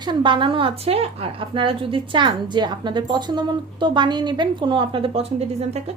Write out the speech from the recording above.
বানানো আছে। আর আপনারা যদি চান যে আপনাদের পছন্দ মতো বানিয়ে নেবেন, কোনো আপনাদের পছন্দের ডিজাইন থাকলে।